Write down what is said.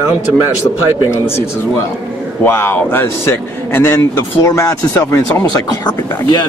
To match the piping on the seats as well. Wow, that is sick. And then the floor mats and stuff, I mean, it's almost like carpet back here. Yeah,